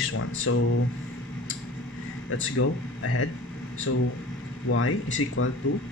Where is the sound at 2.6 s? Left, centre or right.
Left.